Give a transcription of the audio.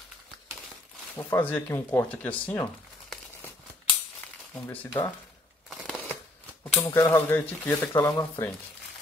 Vou fazer aqui um corte aqui assim, ó. Vamos ver se dá. Porque eu não quero rasgar a etiqueta que tá lá na frente.